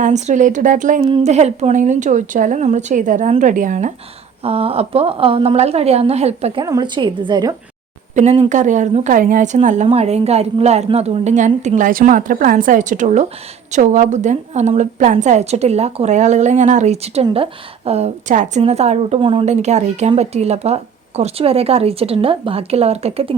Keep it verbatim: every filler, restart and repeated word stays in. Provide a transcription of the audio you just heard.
Plants related ആയിട്ടുള്ള എന്ത് help വേണമെങ്കിലും ചോദിച്ചാലും നമ്മൾ ചെയ്തു തരാൻ റെഡിയാണ്. അപ്പോൾ നമ്മളാൽ കഴിയാവുന്ന ഹെൽപ്പൊക്കെ നമ്മൾ ചെയ്തു തരും. പിന്നെ നിങ്ങൾക്കറിയാമായിരുന്നു, കഴിഞ്ഞ ആഴ്ച നല്ല മഴയും കാര്യങ്ങളായിരുന്നു. അതുകൊണ്ട് ഞാൻ തിങ്കളാഴ്ച മാത്രമേ പ്ലാന്റ്സ് അയച്ചിട്ടുള്ളൂ. ചൊവ്വ, ബുധൻ നമ്മൾ പ്ലാന്റ്സ് അയച്ചിട്ടില്ല. കുറേ ആളുകളെ ഞാൻ അറിയിച്ചിട്ടുണ്ട്. ചാറ്റ്സ് ഇങ്ങനെ താഴോട്ട് പോകണോണ്ട് എനിക്ക് അറിയിക്കാൻ പറ്റിയില്ല. അപ്പോൾ കുറച്ച് പേരെയൊക്കെ അറിയിച്ചിട്ടുണ്ട്. ബാക്കിയുള്ളവർക്കൊക്കെ.